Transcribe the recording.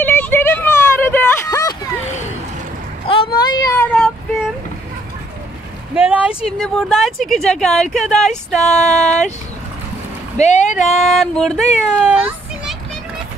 Bileklerim mi ağrıdı? Aman ya Rabbim. Beren şimdi buradan çıkacak arkadaşlar. Beren buradayız.